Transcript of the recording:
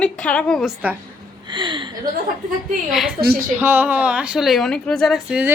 অনেক খারাপ অবস্থা। রোজা থাকতে থাকতে এই অবস্থা শেষ হয়ে হ হ, আসলে অনেক রোজা রাখছি। যে।